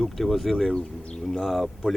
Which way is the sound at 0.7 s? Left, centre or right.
Centre.